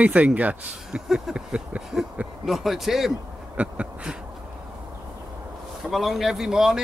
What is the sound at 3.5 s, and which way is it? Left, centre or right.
Speech, centre.